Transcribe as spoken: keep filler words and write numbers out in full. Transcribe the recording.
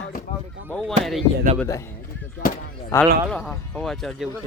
બહુ વાંય રહી ગયા હતા બધા. હાલો હાલો, હા, હવા ચાર જેવું.